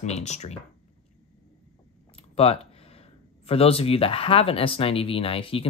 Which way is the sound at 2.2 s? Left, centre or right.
Left.